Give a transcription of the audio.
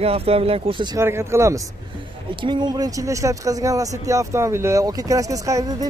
Avtomobillarni ko'rsatishga harakat qilamiz. 2011-yilda ishlab chiqarilgan Lacetti avtomobili. Aka, kraskasi qayerda?